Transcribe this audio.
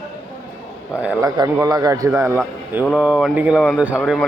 எல்லாம் கண்கொள்ளா காட்சி தான் எல்லாம். இவ்வளோ வண்டிங்களும் வந்து சபரிமலை.